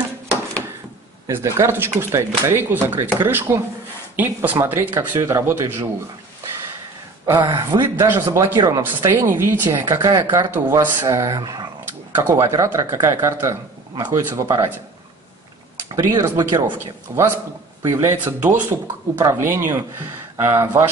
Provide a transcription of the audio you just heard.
SD-карточку, вставить батарейку, закрыть крышку и посмотреть, как все это работает вживую. Вы даже в заблокированном состоянии видите, какая карта у вас, какого оператора, какая карта находится в аппарате. При разблокировке у вас появляется доступ к управлению.